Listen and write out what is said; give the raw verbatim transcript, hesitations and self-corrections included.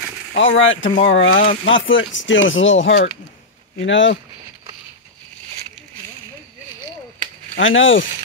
All right, tomorrow. Uh, my foot still is a little hurt, you know? I know.